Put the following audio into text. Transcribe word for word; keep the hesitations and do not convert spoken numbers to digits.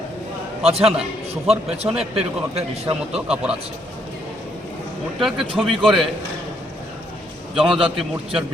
পাছানা, সোফার পেছনে একটা এরকম একটা রিক্সার মতো কাপড় আছে, ওটাকে ছবি করে জনজাতি মোর্চার।